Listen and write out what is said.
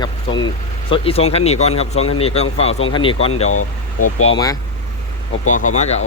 ครับส่งคันนี้ก่อนครับส่งคันนี้ก็ต้องเฝ้าส่งคันนี้ก่อนเดี๋ยวโอปอมา โอปอเข้ามาก็เอา